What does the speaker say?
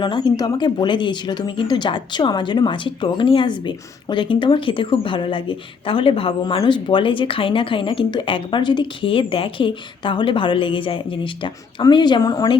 না, কিন্তু আমাকে বলে দিয়েছিল, তুমি কিন্তু যাচ্ছ, আমার জন্য মাছের টক নিয়ে আসবে, ওটা কিন্তু আমার খেতে খুব ভালো লাগে। তাহলে ভাবো, মানুষ বলে যে খাই না খাই না, কিন্তু একবার যদি খেয়ে দেখে তাহলে ভালো লেগে যায় জিনিসটা। আমিও যেমন অনেক।